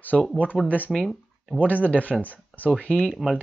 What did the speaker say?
So what would this mean? What is the difference? So he